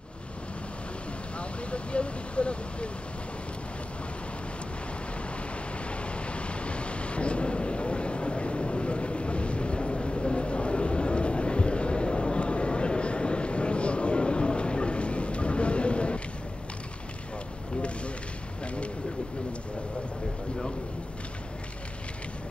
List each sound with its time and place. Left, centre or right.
1.4 s vehicle: left
5.9 s vehicle: left